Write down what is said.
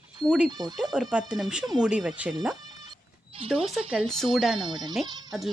மூடி போட்டு ஒரு 10 நிமிஷம் மூடி வச்சிடலாம். தோசைக்கல் சூடான உடனே அதில்